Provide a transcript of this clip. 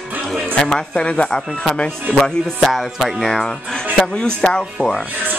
And my son is an up-and-coming, well, he's a stylist right now. So who you style for?